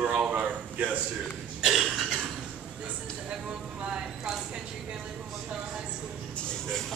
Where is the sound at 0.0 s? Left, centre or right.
Centre.